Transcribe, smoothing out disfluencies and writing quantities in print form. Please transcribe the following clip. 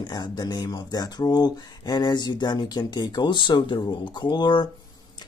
Add the name of that role, and as you done, you can take also the role color.